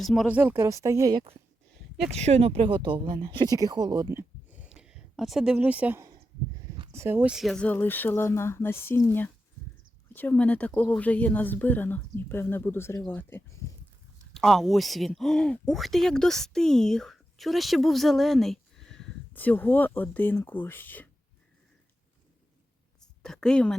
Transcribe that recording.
З морозилки розтає, як щойно приготовлене, що тільки холодне. А це дивлюся, це ось я залишила на насіння. Хоча в мене такого вже є назбирано, ні, певне, буду зривати. А, ось він. О, ух ти, як достиг! Вчора ще був зелений. Цього один кущ. Такий у мене.